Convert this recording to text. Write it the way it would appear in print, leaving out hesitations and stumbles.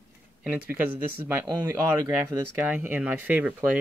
And it's because this is my only autograph of this guy and my favorite player.